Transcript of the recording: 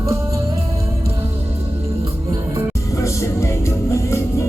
เพราะฉันเองก็ไม่